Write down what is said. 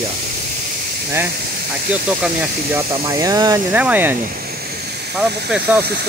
Né? Aqui eu tô com a minha filhota Maiane, né, Maiane? Fala pro pessoal se